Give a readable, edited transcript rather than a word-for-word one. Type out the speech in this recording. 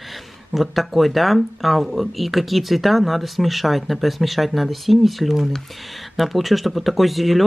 Вот такой, да. И какие цвета надо смешать. Например, смешать надо синий, зеленый. Надо получилось, чтобы вот такой зеленый.